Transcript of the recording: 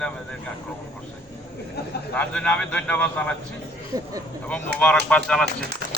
এদেরকে আক্রমণ করছে, তার জন্য আমি ধন্যবাদ জানাচ্ছি এবং মোবারকবাদ জানাচ্ছি।